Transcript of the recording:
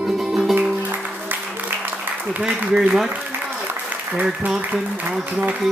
So thank you very much. Eric Thompson, Alan Senauke,